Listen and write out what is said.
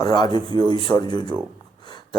রাজকীয় ঐশ্বর্য যোগ।